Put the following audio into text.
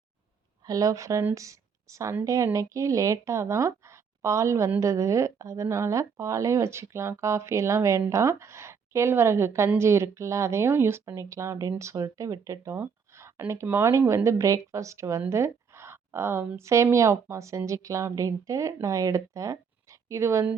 Hello friends, Sunday அன்னைக்கு லேட்டாக தான் பால் வந்தது. அதனால் பாலே வச்சுக்கலாம், காஃபியெல்லாம் வேண்டாம், கேழ்வரகு கஞ்சி இருக்குல்ல அதையும் யூஸ் பண்ணிக்கலாம் அப்படின்னு சொல்லிட்டு விட்டுட்டோம். அன்றைக்கி மார்னிங் வந்து பிரேக்ஃபாஸ்ட் வந்து சேமியா உப்புமா செஞ்சுக்கலாம் அப்படின்ட்டு நான் எடுத்தேன். இது வந்து.